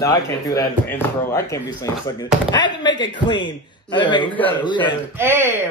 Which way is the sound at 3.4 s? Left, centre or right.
Centre.